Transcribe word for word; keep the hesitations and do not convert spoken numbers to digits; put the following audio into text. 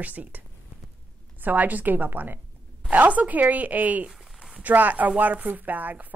Seat. So I just gave up on it. I also carry a dry, a waterproof bag for